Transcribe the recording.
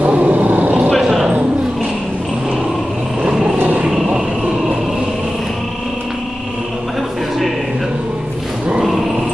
오토바이처럼 한번 해보세요. 시작.